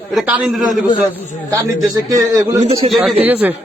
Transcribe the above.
এটা কার নির্দেশে করছ? কার নির্দেশে কে এগুলো? ঠিক আছে।